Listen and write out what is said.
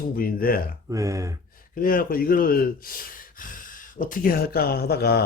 성분인데 네. 그래갖고 이거를 어떻게 할까 하다가.